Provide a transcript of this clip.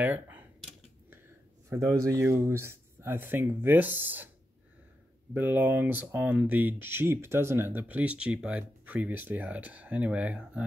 For those of you who, I think this belongs on the Jeep, doesn't it? The police Jeep I previously had. Anyway,